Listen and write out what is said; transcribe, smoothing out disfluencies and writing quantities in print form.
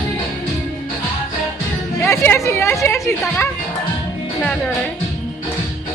আসি আসি আসি আসি, টাকা না না।